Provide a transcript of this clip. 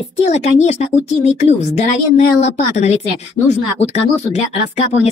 Тело, конечно, утиный клюв, здоровенная лопата на лице нужна утконосу для раскапывания.